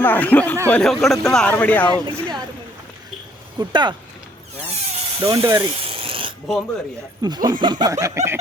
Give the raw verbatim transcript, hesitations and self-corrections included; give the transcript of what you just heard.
ഒലവക്കോടെത്തുമ്പോ ആറ് മണിയാവും. കുട്ടാ, don't worry. Bomb കറിയാ.